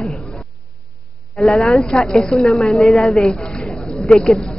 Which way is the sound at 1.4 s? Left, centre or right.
Centre.